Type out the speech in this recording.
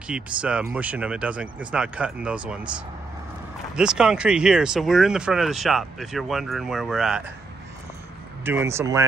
Keeps mushing them. It's not cutting those ones. This concrete here, so we're in the front of the shop, if you're wondering where we're at, doing some